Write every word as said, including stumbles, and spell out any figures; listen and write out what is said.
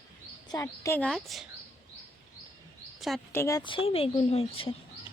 চারটে গাছ, চারটে গাছেই বেগুন হয়েছে।